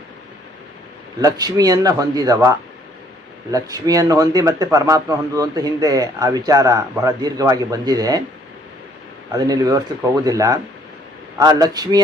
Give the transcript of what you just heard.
ಲಕ್ಷ್ಮಿಯನ್ನು ಹೊಂದಿದವ. ಲಕ್ಷ್ಮಿಯನ್ನು ಹೊಂದಿ ಮತ್ತೆ ಪರಮಾತ್ಮ ಹೊಂದುವಂತ ಹಿಂದೆ ಆ ವಿಚಾರ ಬಹಳ ದೀರ್ಘವಾಗಿ ಬಂದಿದೆ, ಅದನ್ನಿಲ್ಲಿ ವಿವರಿಸಲಿಕ್ಕೆ ಹೋಗುವುದಿಲ್ಲ. ಆ ಲಕ್ಷ್ಮಿಯ.